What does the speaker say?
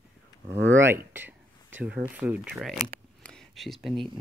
Right to her food tray. She's been eating.